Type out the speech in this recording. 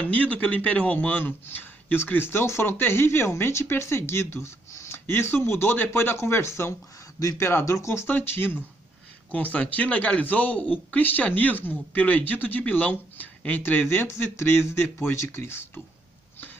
Banido pelo Império Romano e os cristãos foram terrivelmente perseguidos. Isso mudou depois da conversão do imperador Constantino. Constantino legalizou o cristianismo pelo Edito de Milão em 313 d.C.